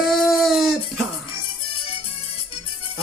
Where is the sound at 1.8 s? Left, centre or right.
Left.